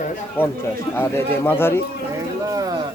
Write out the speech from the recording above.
50। আর এই যে মাঝারি? এগুলা।